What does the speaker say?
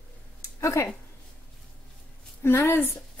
Okay. I'm not as